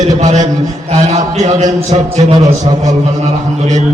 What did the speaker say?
পারেন, তাহলে আপনি হবেন সবচেয়ে বড় সফল। বলেন আলহামদুলিল্লাহ।